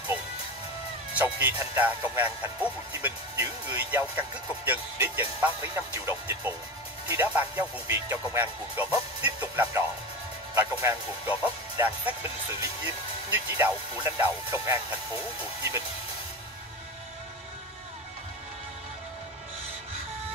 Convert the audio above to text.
Vụ. Sau khi thanh tra công an thành phố Hồ Chí Minh giữ người giao căn cước công dân để nhận 3,5 triệu đồng dịch vụ, thì đã bàn giao vụ việc cho công an quận Gò Vấp tiếp tục làm rõ. Và công an quận Gò Vấp đang xác minh xử lý nghiêm như chỉ đạo của lãnh đạo công an thành phố Hồ Chí Minh.